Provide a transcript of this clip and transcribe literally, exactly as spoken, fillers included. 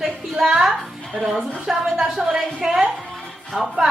Chwila. Rozruszamy naszą rękę. Opa.